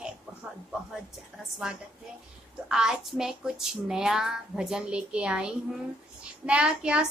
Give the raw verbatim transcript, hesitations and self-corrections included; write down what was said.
बहुत बहुत ज़्यादा स्वागत है। तो आज मैं कुछ नया भजन लेके आई हूँ। नया क्या?